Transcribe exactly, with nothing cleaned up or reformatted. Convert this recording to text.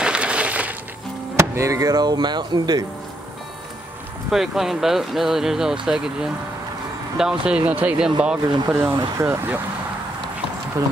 Need a good old Mountain Dew. Pretty clean boat. Really, there's old second gen. Don said he's gonna take them boggers and put it on his truck. Yep. Put them.